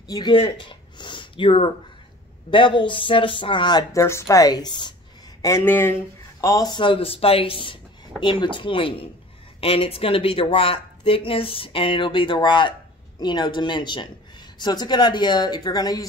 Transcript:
You get your bevels set aside their space, and then also the space in between. And it's going to be the right thickness, and it'll be the right, you know, dimension. So it's a good idea if you're going to use